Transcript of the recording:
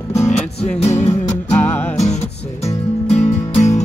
And to him I should say.